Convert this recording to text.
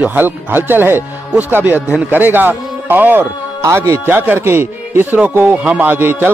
जो हलचल है उसका भी अध्ययन करेगा और आगे जा करके इसरो को हम आगे चल।